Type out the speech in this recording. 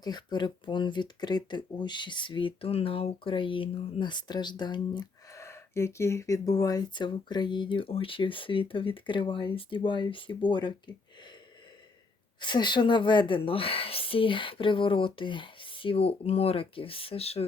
Перепон відкрити очі світу на Україну, на страждання, які відбуваються в Україні. Очі світу відкриваю, знімаю всі мороки. Все, що наведено, всі привороти, всі мороки, все, що